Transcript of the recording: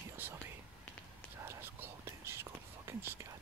Metres away. Zara's clocked it and she's gone fucking scat.